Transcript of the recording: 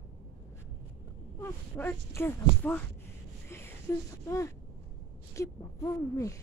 Get off. Get off me.